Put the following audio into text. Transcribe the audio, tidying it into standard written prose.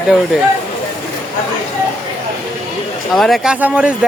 উঠে আমার কাঁচামরিচ।